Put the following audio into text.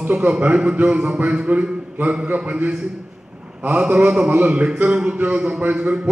ఒక బ్యాంక్ ఉద్యోగం సంపాదించుకొని క్లర్క్గా పనిచేసి, ఆ తర్వాత మళ్ళీ లెక్చరర్ ఉద్యోగం సంపాదించుకొని.